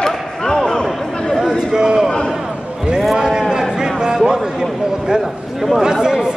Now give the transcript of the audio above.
Let's go. Keep fighting that grip, man. Έλα, come on.